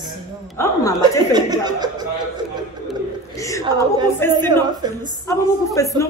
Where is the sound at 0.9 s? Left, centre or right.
Centre.